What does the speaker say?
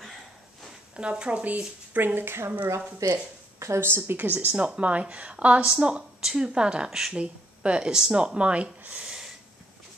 And I'll probably bring the camera up a bit closer because it's not my... It's not too bad actually, but it's not my